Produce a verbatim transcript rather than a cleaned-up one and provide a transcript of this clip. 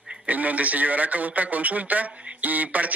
En donde se llevará a cabo esta consulta y